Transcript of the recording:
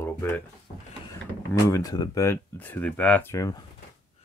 Little bit. Moving to the bed, to the bathroom.